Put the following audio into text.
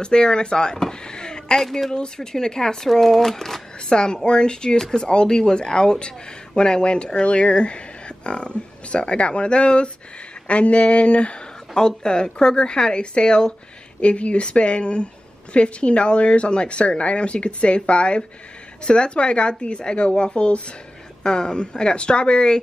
Was there and I saw it. Egg noodles for tuna casserole, some orange juice because Aldi was out when I went earlier. So I got one of those. And then Kroger had a sale. If you spend $15 on like certain items, you could save $5. So that's why I got these Eggo waffles. I got strawberry.